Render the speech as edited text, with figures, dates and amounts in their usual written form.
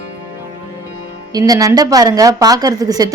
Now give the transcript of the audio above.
இந்த நண்டை பாருங்க, பார்க்கறதுக்கு செத்து.